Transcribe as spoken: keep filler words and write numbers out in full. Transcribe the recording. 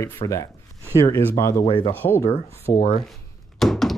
For that. Here is, by the way, the holder for